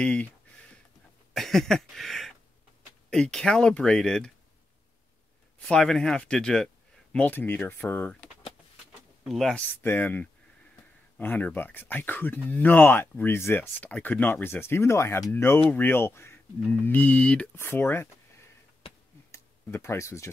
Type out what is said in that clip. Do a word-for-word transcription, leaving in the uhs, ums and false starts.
A, a calibrated five and a half digit multimeter for less than a hundred bucks. I could not resist. I could not resist. Even though I have no real need for it, the price was just